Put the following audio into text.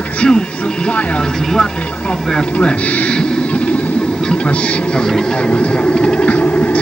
Tubes and wires running from their flesh to machinery I would have to cut.